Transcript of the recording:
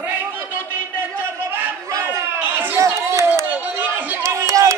Rey Cututín de Chocobamba. Así estamos disfrutando, damas y caballeros.